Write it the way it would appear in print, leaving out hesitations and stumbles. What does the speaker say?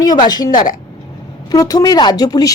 বাসিন্দারা। প্রথমে রাজ্য পুলিশ।